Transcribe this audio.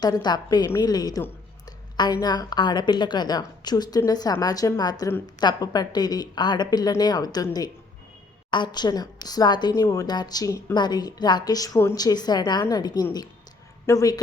తన తప్పేమీ లేదు. అయినా ఆడపిల్ల కదా, చూస్తున్న సమాజం మాత్రం తప్పు పట్టేది ఆడపిల్లనే అవుతుంది. అర్చన స్వాతిని ఓదార్చి, మరి రాకేష్ ఫోన్ చేశాడా అని అడిగింది. నువ్వు.